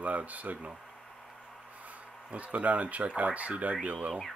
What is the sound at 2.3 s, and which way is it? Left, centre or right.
Speech, right.